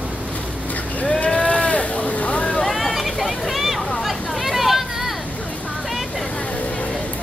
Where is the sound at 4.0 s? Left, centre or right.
Centre.